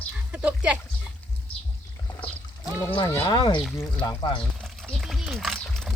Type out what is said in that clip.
ตกใจ มันลงมาหยังให้อยู่หลังป่า ดีดี